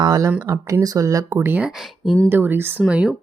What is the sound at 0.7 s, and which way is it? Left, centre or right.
Speech, right.